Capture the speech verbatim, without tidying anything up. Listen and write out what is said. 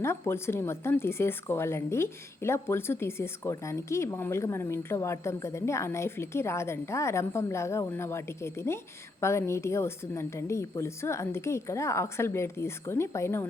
పులుసుని మొత్తం తీసేసుకోవాలండి. ఇలా పులుసు తీసేసుకోవటానికి మామూలుగా మనం ఇంట్లో వాడతాం కదండి, ఆ నైఫ్లకి రాదంట. రంపంలాగా ఉన్న వాటికైతేనే బాగా నీట్గా వస్తుందంటండి ఈ పులుసు. అందుకే ఇక్కడ ఆక్సల్ బ్లేడ్ తీసుకొని పైన.